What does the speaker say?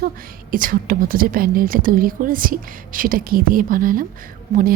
এই ছোট্ট মতো যে প্যান্ডেলটা তৈরি করেছি সেটা কী দিয়ে বানালাম মনে।